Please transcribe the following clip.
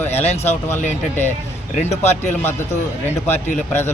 Alliance అవటం వల్ల ఏంటంటే రెండు పార్టీల మద్దతు, రెండు పార్టీల ప్రజలు.